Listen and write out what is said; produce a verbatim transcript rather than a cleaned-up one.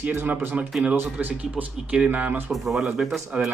Si eres una persona que tiene dos o tres equipos y quiere nada más por probar las betas, adelante.